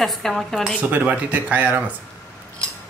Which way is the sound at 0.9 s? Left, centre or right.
Right.